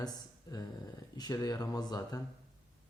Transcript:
İşe de yaramaz zaten.